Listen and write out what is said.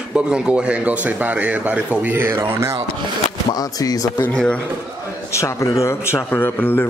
But we're going to go ahead and go say bye to everybody before we head on out. My auntie's up in here chopping it up in the living